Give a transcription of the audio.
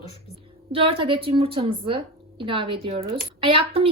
4 adet yumurtamızı ilave ediyoruz. Ayaklı.